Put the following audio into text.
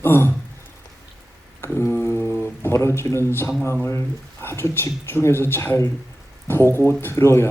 그 벌어지는 상황을 아주 집중해서 잘 보고 들어야.